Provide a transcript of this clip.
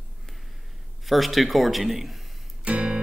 First two chords you need.